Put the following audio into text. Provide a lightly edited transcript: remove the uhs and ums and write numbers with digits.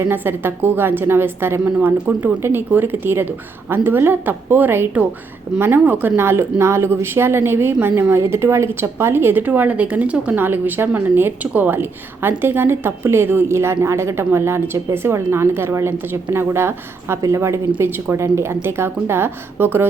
సరే తక్కువగా అంచనా వేస్తారేమో నువ్వు అనుకుంటూ ఉంటే నీ కోరిక తీరదు. అందువల్ల తప్పో రైటో మనం ఒక నాలుగు విషయాలు అనేవి మనం ఎదుటి వాళ్ళకి చెప్పాలి. ఎదుటి వాళ్ళ దగ్గర నుంచి ఒక నాలుగు విషయాలు మనం నేర్చుకోవాలి. అంతేగాని తప్పు లేదు ఇలా అడగటం వల్ల అని చెప్పేసి వాళ్ళ నాన్నగారు వాళ్ళు ఎంత చెప్పినా కూడా ఆ పిల్లవాడు వినిపించుకోడండి. అంతేకాకుండా ఒకరోజు.